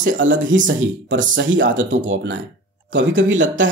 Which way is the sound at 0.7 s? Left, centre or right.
Right.